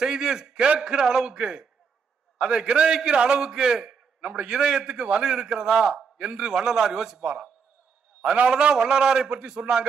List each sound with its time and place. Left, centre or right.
0.0 s a man's voice: centre
4.2 s a man's voice: right
4.5 s a man's voice: centre
5.7 s a man's voice: centre
6.1 s a man's voice: centre
8.5 s a man's voice: centre